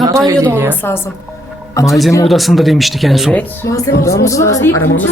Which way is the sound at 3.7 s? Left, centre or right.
Left.